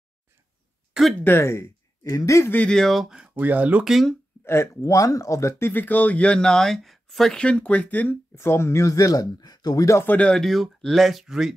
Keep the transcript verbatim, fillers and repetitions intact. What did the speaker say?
Good day! In this video, we are looking at one of the typical year nine fraction question from New Zealand. So without further ado, let's read.